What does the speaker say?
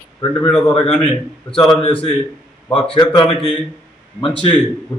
Print media ద్వారా కానీ ప్రచారం చేసి మా క్షేత్రానికి మంచి.